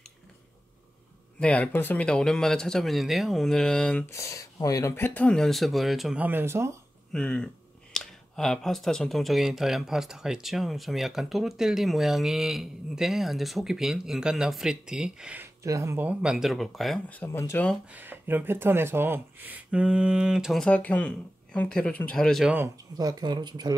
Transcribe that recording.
네, 알폰스입니다. 오랜만에 찾아뵙는데요. 오늘은 이런 패턴 연습을 좀 하면서 파스타, 전통적인 이탈리안 파스타가 있죠. 그래서 약간 또르텔리 모양인데 안에 속이 빈 inganna fritti를 한번 만들어 볼까요? 그래서 먼저 이런 패턴에서 정사각형 형태로 좀 자르죠. 정사각형으로 좀 잘라.